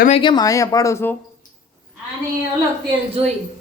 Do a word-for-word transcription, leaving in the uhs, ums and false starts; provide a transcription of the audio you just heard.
તમે કેમ અહીંયા પાડો છો? આને અલગ તેલ જોઈ.